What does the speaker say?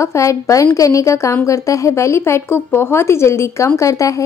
Fat burn करने का काम करता है, बेली फैट को बहुत ही जल्दी कम करता है।